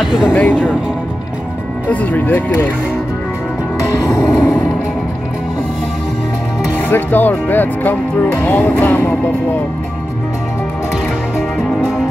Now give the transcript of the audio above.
After the major. This is ridiculous. $6 bets come through all the time on Buffalo.